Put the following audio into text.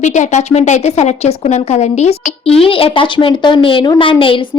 Bit attachment అయితే select చేసుకున్నాను కదండి. ఈ అటాచ్మెంట్ తో నేను నా నెయిల్స్ ని